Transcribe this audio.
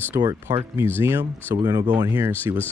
Historic Park Museum. So we're gonna go in here and see what's